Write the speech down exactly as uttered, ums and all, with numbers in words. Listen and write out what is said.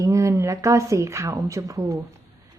เงิน แล้วก็สีขาวอมชมพู